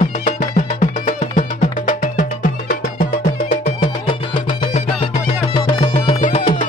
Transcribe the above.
(no speech)